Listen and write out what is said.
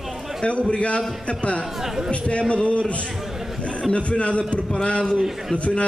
Obrigado. Epá, isto é amadores, não foi nada preparado, não foi nada.